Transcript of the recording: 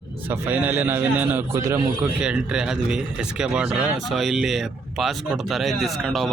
So finally ನಾವಿನ್ನೇನು ಕುದುರೆಮುಖಕ್ಕೆ entry ಆದ್ವಿ, SK border. So ಇಲ್ಲಿ pass ಕೊಡ್ತಾರೆ, ಇದು ಇಸ್ಕೊಂಡು ಹೋಗ್ಬೇಕು.